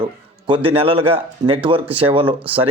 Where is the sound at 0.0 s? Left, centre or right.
Right.